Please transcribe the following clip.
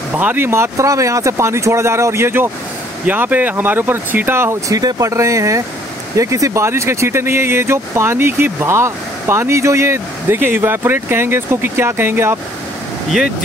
भारी मात्रा में यहाँ से पानी छोड़ा जा रहा है। और ये जो यहाँ पे हमारे ऊपर छींटे पड़ रहे हैं, ये किसी बारिश के छींटे नहीं है, ये जो पानी की पानी जो ये देखिए इवेपोरेट कहेंगे इसको कि क्या कहेंगे आप, ये।